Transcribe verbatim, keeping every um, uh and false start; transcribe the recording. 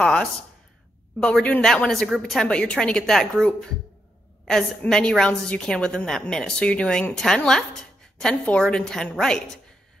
Toss. But we're doing that one as a group of ten, but you're trying to get that group as many rounds as you can within that minute. So you're doing ten left, ten forward, and ten right.